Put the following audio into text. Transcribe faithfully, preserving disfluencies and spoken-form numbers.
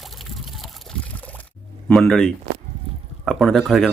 मंडळी, आपण आता खळग्या.